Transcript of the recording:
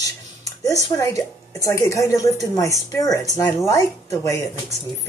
This one, it's like it kind of lifted my spirits, and I like the way it makes me feel.